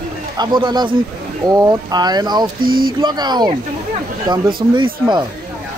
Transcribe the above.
Abo da lassen und ein auf die Glocke hauen. Dann bis zum nächsten Mal.